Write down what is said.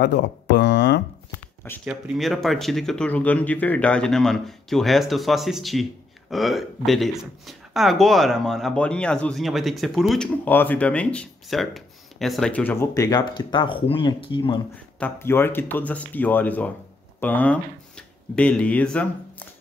Ó, pan. Acho que é a primeira partida que eu tô jogando de verdade, né, mano? Que o resto eu só assisti. Ai, beleza. Agora, mano, a bolinha azulzinha vai ter que ser por último, obviamente, certo? Essa daqui eu já vou pegar porque tá ruim aqui, mano. Tá pior que todas as piores, ó. Pan. Beleza.